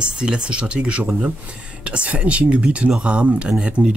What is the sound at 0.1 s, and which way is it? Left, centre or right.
Speech, centre.